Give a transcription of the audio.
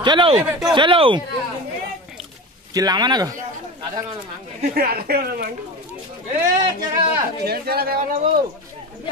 चलो, चलो। चिल्लावा ना का।